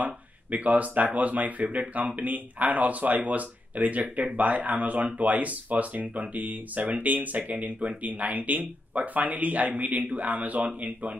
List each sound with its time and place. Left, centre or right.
0.0 s speech: right